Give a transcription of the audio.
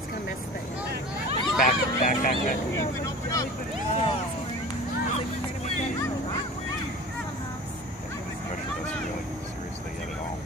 Back, back, back, back. Nobody pressured us really seriously yet at all.